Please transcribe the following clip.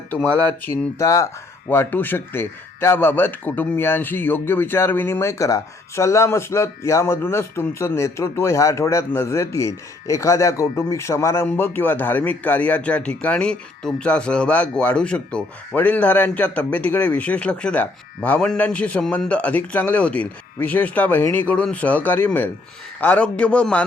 तुम्हाला चिंता वाटू शकते. त्याबाबत कुटुंबियांशी योग्य विचारविनिमय करा. सल्लामसलत यामधूनच तुमचं नेतृत्व ह्या आठवड्यात नजरेत येईल. एखाद्या कौटुंबिक समारंभ किंवा धार्मिक कार्याच्या ठिकाणी तुमचा सहभाग वाढू शकतो. वडीलधाऱ्यांच्या तब्येतीकडे विशेष लक्ष द्या. भावंडांशी संबंध अधिक चांगले होतील. विशेषतः बहिणीकडून सहकार्य मिळेल. आरोग्य व